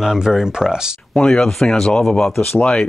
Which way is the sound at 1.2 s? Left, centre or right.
Centre.